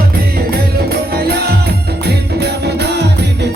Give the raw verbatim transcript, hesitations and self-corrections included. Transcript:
వెలుగునయా, నిత్యము దానిని.